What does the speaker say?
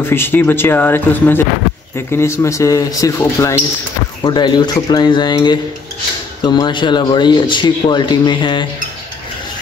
Fishery बच्चे आ रहे थे उसमें से, लेकिन इसमें से सिर्फ ओपलाइंस और डाइल्यूट ओपलाइंस आएंगे। तो माशाल्लाह बड़ी अच्छी क्वालिटी में है।